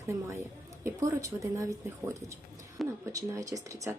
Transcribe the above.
Немає, і поруч вони навіть не ходять. Починаючи з 30.